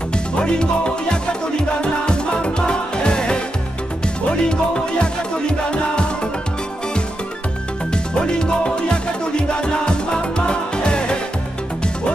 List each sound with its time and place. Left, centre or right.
0.4 s music: left
7.9 s music: left